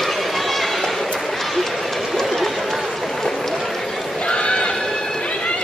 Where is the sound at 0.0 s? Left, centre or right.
Centre.